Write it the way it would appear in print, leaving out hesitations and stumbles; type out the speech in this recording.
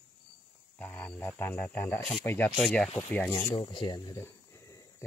Tanda, tanda, tanda sampai jatuh aja kopianya. Aduh, kasihan, aduh.